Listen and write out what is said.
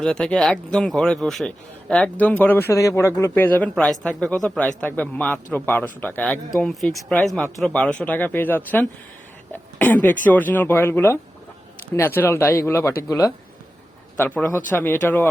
থেকে একদম ঘরে বসে থেকে প্রোডাক্টগুলো পেয়ে যাবেন। প্রাইস থাকবে কত? প্রাইস থাকবে মাত্র 1200 টাকা, একদম ফিক্সড প্রাইস, মাত্র 1200 টাকা পেয়ে যাচ্ছেন। বেক্সি অরিজিনাল ভয়েলগুলো, ন্যাচারাল ডাই এগুলো, বাটিকগুলো। তারপরে হচ্ছে আমি এটারও।